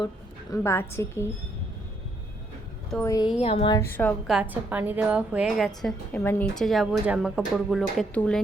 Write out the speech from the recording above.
বাঁচে কি। তো এই আমার সব গাছে পানি দেওয়া হয়ে গেছে, এবার নিচে যাব, জামা কাপড়গুলোকে তুলে।